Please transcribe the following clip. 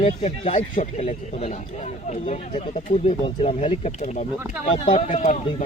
একটা drive shot খেলেছে, তবে না, যে কথা পূর্বে বলছিলাম হেলিকপ্টার বা ওপার টেপার দুইবার।